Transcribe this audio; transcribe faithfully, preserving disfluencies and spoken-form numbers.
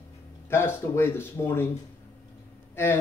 Passed away this morning. And